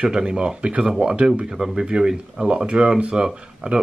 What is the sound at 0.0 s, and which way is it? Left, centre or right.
Speech, right.